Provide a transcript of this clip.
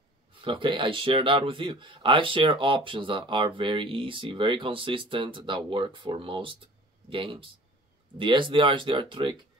Okay, I share that with you. I share options that are very easy, very consistent, that work for most games. The SDR HDR trick.